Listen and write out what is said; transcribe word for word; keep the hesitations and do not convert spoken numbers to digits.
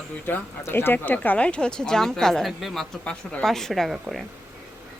দুইটা। এটা একটা কালার, এটা হচ্ছে জাম কালার। থাকবে মাত্র পাঁচশো টাকা। পাঁচশো টাকা করে।